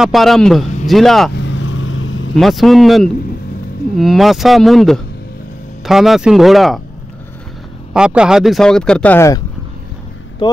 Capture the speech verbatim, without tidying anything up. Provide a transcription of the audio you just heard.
प्रारंभ, जिला मसून महासमुंद, थाना सिंघोड़ा आपका हार्दिक स्वागत करता है। तो।